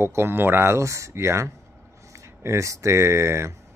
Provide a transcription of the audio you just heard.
Poco morados ya.